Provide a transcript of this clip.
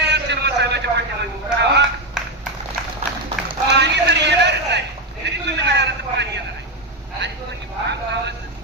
Chairman साहेबांच्या पाठीमागे उभं राहा. पाणी तर येणारच आहे, तरी तुम्ही नाही आला तर पाणी येणार आहे. आणि दोन्ही भाग गावाचं.